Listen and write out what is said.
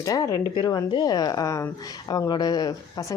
ரெண்டு பேரும் வந்து அவங்களோட பசங்க.